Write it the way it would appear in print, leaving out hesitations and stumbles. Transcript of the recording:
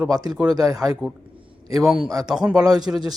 বাতিল করে দেয় হাইকোর্ট এবং তখন বলা হয়েছিল যে।